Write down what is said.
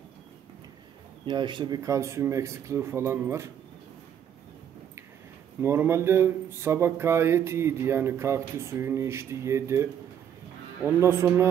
Ya işte bir kalsiyum eksikliği falan var. Normalde sabah gayet iyiydi. Yani kalktı, suyunu içti, yedi. Ondan sonra